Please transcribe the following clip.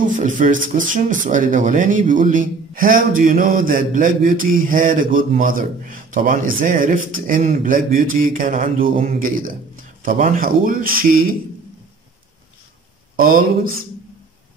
ال first question، السؤال الأولاني بيقول لي: How do you know that Black Beauty had a good mother؟ طبعا إزاي عرفت ان Black Beauty كان عنده أم جيدة؟ طبعا هقول she always.